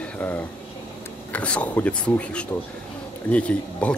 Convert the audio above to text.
Как сходят слухи, что некий